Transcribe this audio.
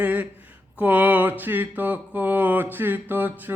কচিত কচিত।